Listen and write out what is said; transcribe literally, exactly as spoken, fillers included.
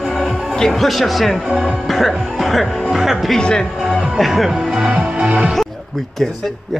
Get push-ups in, bur- bur- burpees in. We can. Yeah.